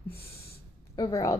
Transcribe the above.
Overall,